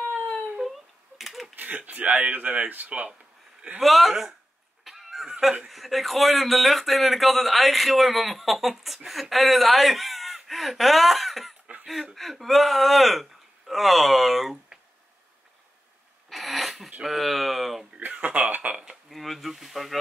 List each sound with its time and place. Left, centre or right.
0.6 s a sound: centre
1.9 s speech: right
3.8 s speech: centre
4.8 s honk: centre
5.7 s speech: centre
16.3 s sneeze: centre
17.0 s speech: centre
18.0 s speech: right
19.0 s speech: centre